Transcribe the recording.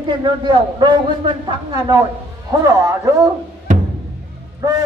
Tiền đơn hiệu Đô Nguyễn Văn Thắng Hà Nội, khố đỏ giữ. Đô.